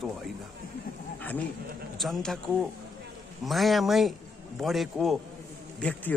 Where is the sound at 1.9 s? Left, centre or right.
Centre.